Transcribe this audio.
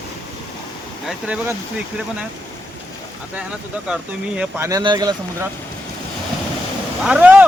काय तर हे बघा, दुसरे इकडे पण आहेत. आता ह्यांना सुद्धा काढतोय मी. हे पाण्याने गेला समुद्रात. अरे.